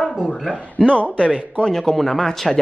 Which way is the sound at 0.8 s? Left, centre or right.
Left.